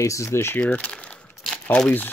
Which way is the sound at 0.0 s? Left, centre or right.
Left.